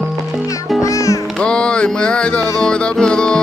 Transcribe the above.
Rồi, 12 giờ rồi, giao thừa rồi.